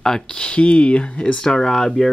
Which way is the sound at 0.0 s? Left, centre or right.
Centre.